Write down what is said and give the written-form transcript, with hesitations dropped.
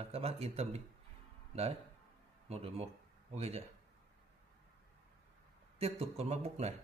Các bác yên tâm đi. Đấy, 1 đổi 1, ok chưa? Tiếp tục con MacBook này.